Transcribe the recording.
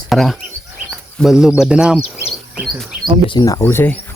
મારા બલ્લુ બદનામ. બેસીને આવું છે.